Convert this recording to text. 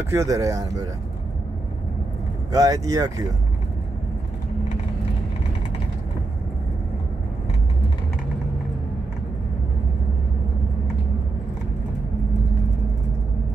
Akıyor dere yani böyle. Gayet iyi akıyor.